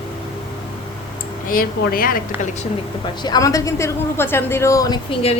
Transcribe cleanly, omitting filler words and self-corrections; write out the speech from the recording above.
এরপরে আরেকটা কালেকশন দেখতে পাচ্ছি। আমাদের কিন্তু এরকম রূপা চান্দিরও অনেক ফিঙ্গার।